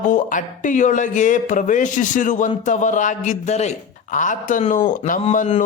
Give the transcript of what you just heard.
ಅಟ್ಟಿಯೊಳಗೆ ಪ್ರವೇಶಿಸಿರುವಂತವರಾಗಿದ್ದರೆ ಆತನು ನಮ್ಮನ್ನು.